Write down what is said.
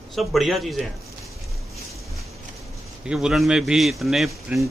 सब बढ़िया चीज़ें हैं। देखिए वुलन में भी इतने प्रिंट।